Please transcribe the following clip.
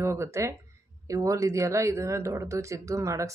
ಹೋಗುತ್ತೆ. ಈ ಹೋಲ್ ಇದೆಯಲ್ಲ, ಇದನ್ನು ದೊಡ್ಡದು ಚಿಕ್ಕದು ಮಾಡೋಕ್ಕೆ.